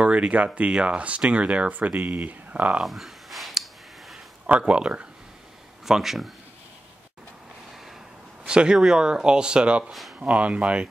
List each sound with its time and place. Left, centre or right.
0.0 s speech: right
2.8 s a sound: centre
4.5 s speech: centre
5.9 s speech: centre
8.5 s speech: centre